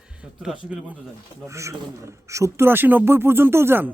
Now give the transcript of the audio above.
70-80 kilo পর্যন্ত যাই, 90 kilo পর্যন্ত যাই। 70, 80, 90 পর্যন্তও যান।